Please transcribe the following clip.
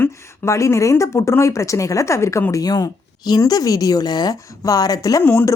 வலி நிறைந்த புற்றுநோய் பிரச்சனைகளை தவிர்க்க முடியும். இந்த வீடியோவில் வாரத்தில் 3